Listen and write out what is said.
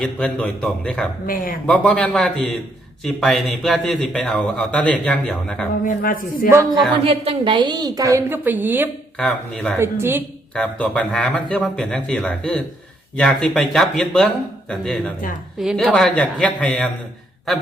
ผิดเพิ่นโดยตรงเด้ครับ แม่น บ่แม่นว่าที่สิไปนี่เพื่อที่สิไปเอาแตะเลขอย่างเดียวนะครับ บ่แม่นว่าสิเชื่อ สิเบิ่งว่าเพิ่นเฮ็ดจังใดไก่มันก็ไปหยิบ ครับนี่ล่ะ ไปจิก ครับตัวปัญหามันคือมันเป็นจังซี่ล่ะคือ อยากสิไปจับผิดเบิ่งจังซี่นั่น จ้ะ เห็น คือว่าอยากเฮ็ดให้อันท่าน